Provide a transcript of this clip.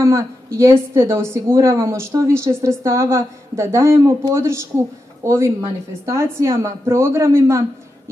Jeste da osiguravamo što više sredstava, da dajemo podršku ovim manifestacijama, programima.